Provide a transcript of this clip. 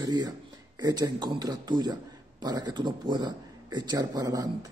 Hecha en contra tuya para que tú no puedas echar para adelante.